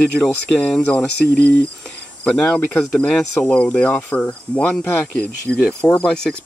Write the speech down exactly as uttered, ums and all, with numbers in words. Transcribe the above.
Digital scans on a C D. But now, because demand's so low, they offer one package. You get four by six.